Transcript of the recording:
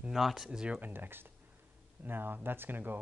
Not zero indexed. Now that's going to go